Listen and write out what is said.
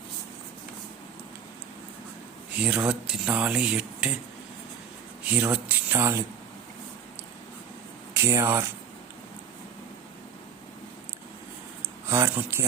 24/8/24 KR 600.